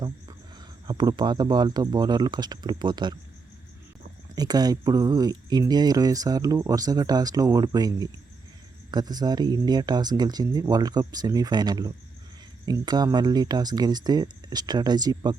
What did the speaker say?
అప్పుడు పాత బాల్తో బౌలర్లు కష్టపడిపోతారు. ఇక ఇప్పుడు ఇండియా 20 సార్లు వరుసగా టాస్లో ఓడిపోయింది. గతసారి ఇండియా టాస్ గెలిచింది వరల్డ్ కప్ సెమీఫైనల్లో. ఇంకా మళ్ళీ టాస్ గెలిస్తే స్ట్రాటజీ.